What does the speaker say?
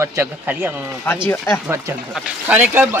ચગ ખાલી આમ. સાચી. ચગ. ખરેખર.